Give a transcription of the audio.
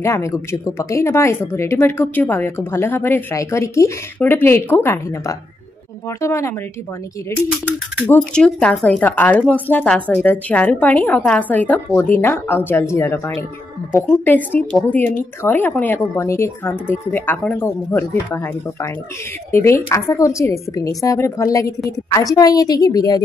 ଆମେ ଗୁପଚୁପକୁ ପକାଇ ନେବା। ଏସବୁ ରେଡ଼ିମେଡ଼୍ ଗୁପଚୁପ୍। ଆଉ ୟାକୁ ଭଲ ଭାବରେ ଫ୍ରାଏ କରିକି ଗୋଟେ ପ୍ଲେଟ୍କୁ କାଢ଼ି ନେବା। ବର୍ତ୍ତମାନ ଆମର ଏଠି ବନିକି ରେଡ଼ି ହେଇଛି ଗୁପଚୁପ୍, ତା ସହିତ ଆଳୁ ମସଲା, ତା ସହିତ ଚାରୁ ପାଣି ଆଉ ତା ସହିତ ପୋଦିନା ଆଉ ଜଲଜିରାର ପାଣି। ବହୁତ ଟେଷ୍ଟି, ବହୁତ ୟମି। ଥରେ ଆପଣ ୟାକୁ ବନେଇକି ଖାଆନ୍ତୁ, ଦେଖିବେ ଆପଣଙ୍କ ମୁହଁରୁ ବି ବାହାରିବ ପାଣି। ତେବେ ଆଶା କରୁଛି ରେସିପି ନିଶ୍ଚୟ ଭାବରେ ଭଲ ଲାଗିଥିବ। ଆଜି ପାଇଁ ଏତିକି, ବିଦାୟ।